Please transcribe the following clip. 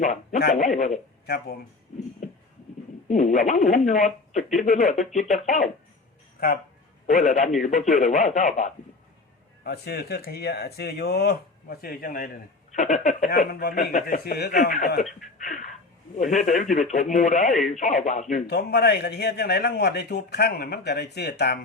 มันจังไรบ่ ครับผม ระวังมันว่าจะติดไปเลยจะติดจะเศร้า ครับ โอ้ยระดับนี้บ่ซื้อเลยว่า20 บาท เอาชื่อคือเฮียชื่ออยู่ว่าชื่อจังไหนเดี๋ยวนี้ยามมันบ่มีก็สิชื่อคือเก่าตัว เฮ็ดได้มันสิไปถมหมู่ได้20 บาทนึง ถมบ่ได้ก็สิเฮ็ดจังไดลางงวดได้ทุบครั้งน่ะมันก็ได้ซื้อตาม